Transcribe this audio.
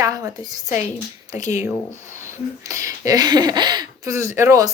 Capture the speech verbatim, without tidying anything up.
Втягуватись в цей такий у- рост.